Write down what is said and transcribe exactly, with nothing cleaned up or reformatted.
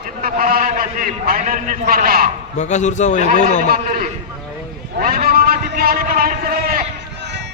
चित्तथरारक अशी फायनलची स्पर्धा. बकासूरचा वैभव मामा. वैभव मामा तिथले आले का बाहेर सगळे?